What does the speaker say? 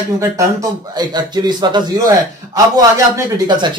क्योंकि टर्न तो एक्चुअली इस वक्त जीरो है। अब वो आ गया अपने क्रिटिकल सेक्शन।